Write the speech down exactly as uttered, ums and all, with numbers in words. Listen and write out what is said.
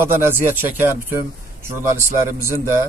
Əziyyət çəkən bütün jurnalistlərimizin də.